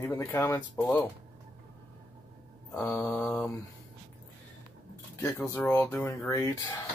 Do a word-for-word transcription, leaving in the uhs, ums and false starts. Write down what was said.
Leave it in the comments below. Um, geckos are all doing great.